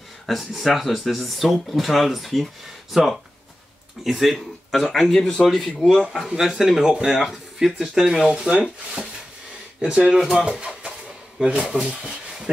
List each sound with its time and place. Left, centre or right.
0.3 s speech: centre
4.0 s speech: centre
6.3 s speech: centre
9.8 s speech: centre
11.4 s speech: right
11.7 s a sound: centre